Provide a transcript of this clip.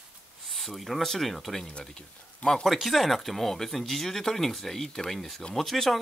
そう、いろんな種類のトレーニングができる。まあこれ機材なくても別に自重でトレーニングすればいいって言えばいいんですけど、モチベーション。